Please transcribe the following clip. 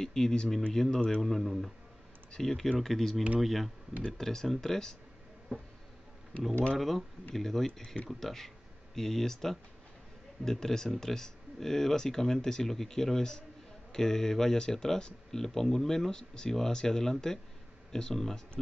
Y disminuyendo de uno en uno. Si yo quiero que disminuya de 3 en 3, lo guardo y le doy ejecutar. Y ahí está, de 3 en 3. Básicamente, si lo que quiero es que vaya hacia atrás, le pongo un menos. Si va hacia adelante, es un más.